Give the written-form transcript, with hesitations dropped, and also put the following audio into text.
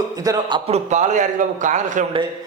ఇతను అప్పుడు పాల్వాయి హరీష్ బాబు కాంగ్రెస్లో ఉండే.